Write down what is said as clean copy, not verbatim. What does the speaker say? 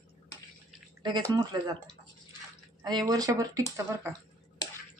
लगेच मुरलं जातं आणि वर्षभर टिकतं बरं का.